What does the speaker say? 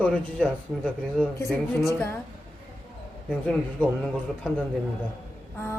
떨어지지 않습니다. 그래서 계속 유지가. 냉수는 누수가 없는 것으로 판단됩니다. 아.